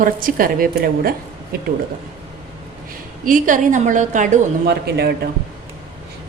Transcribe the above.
കുറച്ച് കറിവേപ്പില കൂടെ ഇട്ട് കൊടുക്കാം. ഈ കറി നമ്മൾ കടുവൊന്നും വറക്കില്ല കേട്ടോ.